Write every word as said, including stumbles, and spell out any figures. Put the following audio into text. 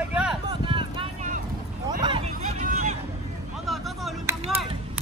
Tốt rồi, tốt rồi, lùi mọi người.